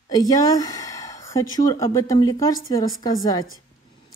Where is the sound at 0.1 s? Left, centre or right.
Centre.